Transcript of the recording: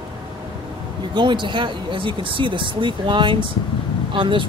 You're going to have, as you can see, the sleek lines on this.